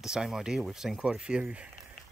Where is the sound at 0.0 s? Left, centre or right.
Centre.